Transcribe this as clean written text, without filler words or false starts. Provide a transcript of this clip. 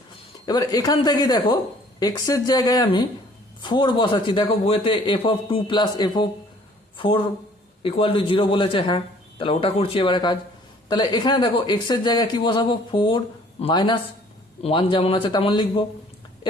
এবার এখান থেকে দেখো, এক্সের জায়গায় আমি ফোর বসাচ্ছি। দেখো, বইয়েতে f of two plus f of four equal to zero বলেছে। হ্যাঁ, তাহলে ওটা করছি এবারে কাজ। তাহলে এখানে দেখো, এক্সের জায়গায় কি বসাবো? Four minus one যেমন আছে তেমন লিখবো।